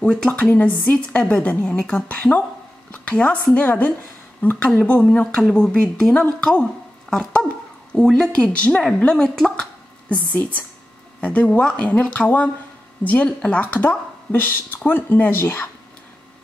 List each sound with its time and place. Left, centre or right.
0.0 s speech: centre
0.3 s a woman's voice: left; by 9.7 s centre
10.0 s a woman's voice: left